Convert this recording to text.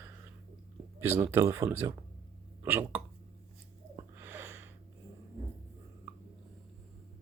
Пізно телефон взяв. Жалко.